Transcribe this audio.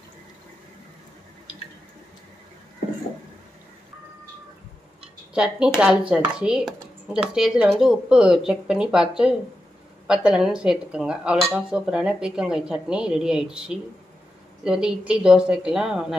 சட்னி தாளிச்சாச்சு. இந்த ஸ்டேஜில் வந்து உப்பு செக் பண்ணி பார்த்து பத்தலைன்னு சேர்த்துக்கோங்க. அவ்வளோதான், சூப்பரான பீக்கங்காய் சட்னி ரெடி ஆயிடுச்சு. இது வந்து இட்லி தோசைக்கெல்லாம்.